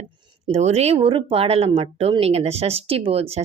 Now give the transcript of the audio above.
இந்த ஒரே ஒரு பாடலை மட்டும் நீங்கள் அந்த சஷ்டி.